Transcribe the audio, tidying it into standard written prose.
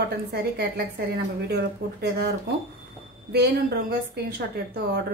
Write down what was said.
Cotton saree, catalogue saree நம்ம வீடியோவில் போட்டுகிட்டே தான் இருக்கும். வேணுன்றவங்க ஸ்க்ரீன்ஷாட் எடுத்து ஆர்டர்.